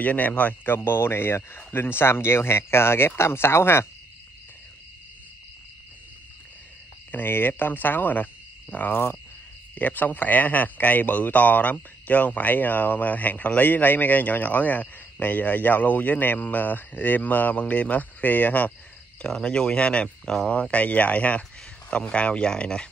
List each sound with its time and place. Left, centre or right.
0.0 s speech: left
0.7 s speech: left
7.1 s speech: left
19.2 s speech: centre
20.3 s speech: centre
20.7 s speech: left